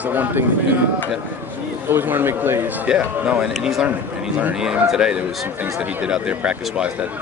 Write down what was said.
The one thing that he always wanted to make plays. Yeah, no, and he's learning, and he's learning. Even today, there was some things that he did out there practice-wise that